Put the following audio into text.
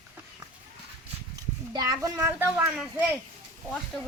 Dragon মালটাও বানাছে কষ্ট।